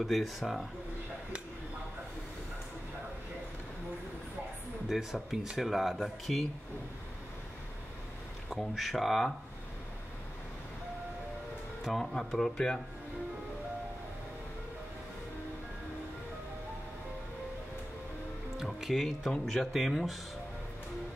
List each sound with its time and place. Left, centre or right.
0.0 s speech: centre
4.8 s speech: centre
8.5 s speech: centre
12.0 s speech: centre
18.8 s speech: centre